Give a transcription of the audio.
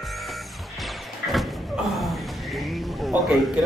Ok, creo.